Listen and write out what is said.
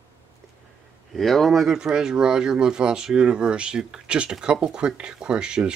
Hello, my good friends, Roger, Mudfossil University. Just a couple quick questions.